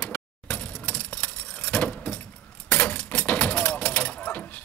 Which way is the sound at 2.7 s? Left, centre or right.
Left.